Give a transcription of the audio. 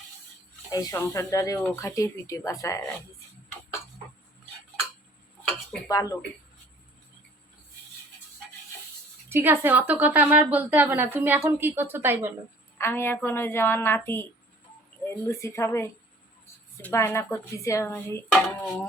এই সংসারটারে ও খাটিয়ে পিটে বাঁচায় রাখিছে, খুব ভালো। ঠিক আছে, অত কথা আমার বলতে হবে না, তুমি এখন কি করছো তাই বলো। আমি এখন ওই যে আমার নাতি লুচি খাবে বায়না করতেছে,।